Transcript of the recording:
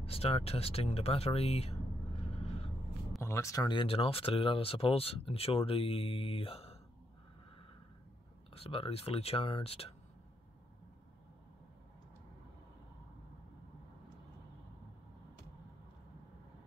Start testing the battery. Well, let's turn the engine off to do that, I suppose. Ensure the battery's fully charged.